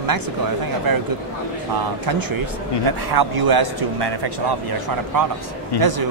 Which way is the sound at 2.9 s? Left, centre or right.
Right.